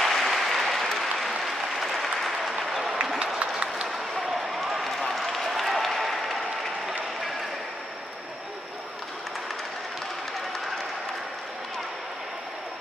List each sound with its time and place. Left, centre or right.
0.0 s applause: centre
3.3 s a sound: right
4.3 s run: centre